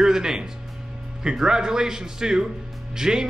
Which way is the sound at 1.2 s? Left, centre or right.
Right.